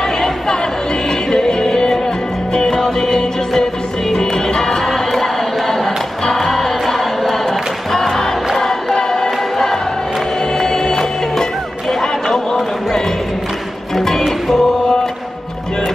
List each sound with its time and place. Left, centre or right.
1.3 s music: centre
13.9 s music: centre